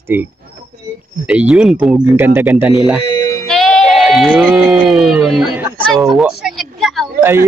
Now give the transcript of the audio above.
Ayun po, ganda-ganda nila. Ayun. So, ayun.